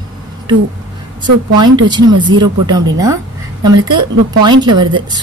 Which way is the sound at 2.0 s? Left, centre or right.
Right.